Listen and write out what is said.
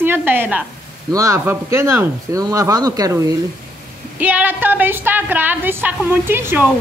Dela. Lava, por que não? Se não lavar, não quero ele. E ela também está grávida e está com muito enjoo.